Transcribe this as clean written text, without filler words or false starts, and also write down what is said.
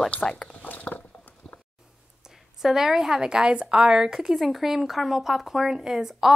Looks like. So there we have it, guys. Our cookies and cream caramel popcorn is all